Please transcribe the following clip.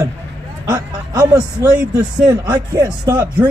I'm a slave to sin. I can't stop drinking.